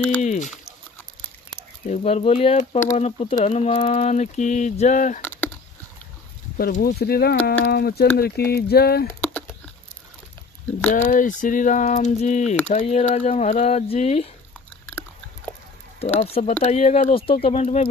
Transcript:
जी। एक बार बोलिए पवन पुत्र हनुमान की जय, प्रभु श्री रामचंद्र की जय, जय श्री राम जी। खाइए राजा महाराज जी। तो आप सब बताइएगा दोस्तों कमेंट में।